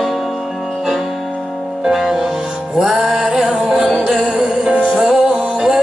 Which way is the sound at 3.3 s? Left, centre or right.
Centre.